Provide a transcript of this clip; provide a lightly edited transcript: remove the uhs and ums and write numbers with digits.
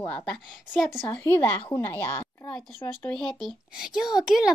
Sieltä saa hyvää hunajaa. Raita suostui heti. Joo, kyllä.